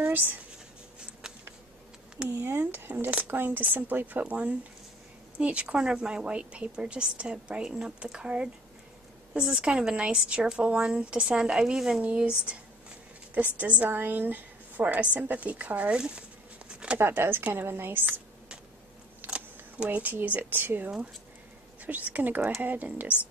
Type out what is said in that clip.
And I'm just going to simply put one in each corner of my white paper just to brighten up the card. This is kind of a nice cheerful one to send. I've even used this design for a sympathy card. I thought that was kind of a nice way to use it too. So we're just going to go ahead and just